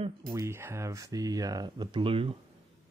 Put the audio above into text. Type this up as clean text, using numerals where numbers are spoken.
We have the blue.